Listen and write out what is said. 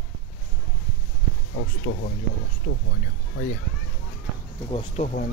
Olha os torrões, olha os torrões, olha. Eu gosto de torrone.